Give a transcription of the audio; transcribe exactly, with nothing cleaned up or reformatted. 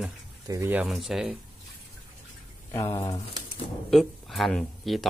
Thì bây giờ mình sẽ à, ướp hành với tỏi.